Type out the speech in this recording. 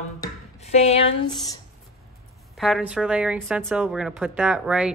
Fans, patterns for layering stencil. We're gonna put that right